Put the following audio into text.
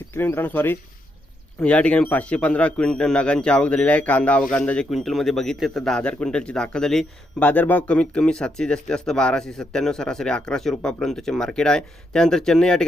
शेतकरी मित्रांनो, सॉरी, या ठिकाणी 515 क्विंटल नगांची आवक झालेली आहे. कांदा आवक अंदाजे क्विंटलमध्ये बघितले तर 10,000 क्विंटलची दाखल झाली. बाजारभाव कमीत कमी 700, जास्तीत जास्त 1297, सरासरी 1100 रुपयापर्यंतचे मार्केट आहे. त्यानंतर चेन्नई या ठिकाणी.